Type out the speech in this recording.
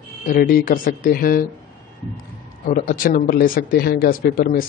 Ready कर सकते हैं और अच्छे नंबर ले सकते हैं गैस पेपर में।